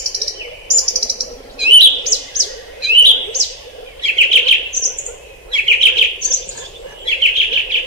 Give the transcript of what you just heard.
(no speech)